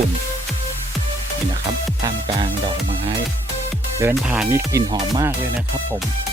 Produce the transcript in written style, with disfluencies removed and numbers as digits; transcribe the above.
นี่นะครับท่ามกลางดอกไม้ เดินผ่านนี่กลิ่นหอมมากเลยนะครับผม